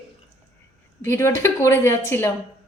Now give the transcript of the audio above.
ভিডিওটা করে যাচ্ছিলাম।